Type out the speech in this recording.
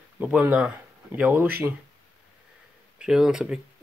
Bo byłem na Białorusi. Przyjechałem sobie.